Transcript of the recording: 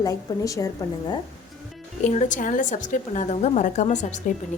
Like பண்ணி share பண்ணுங்கள். என்னோடய சேனலை சப்ஸ்கிரைப் பண்ணாதவங்க மறக்காமல் சப்ஸ்கிரைப் பண்ணி.